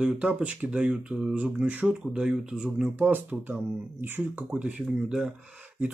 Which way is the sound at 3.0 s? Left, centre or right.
Right.